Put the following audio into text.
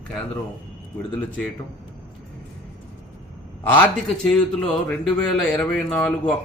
కేంద్రం విడుదల చేయటం, ఆర్థిక చేయూతలో 2024.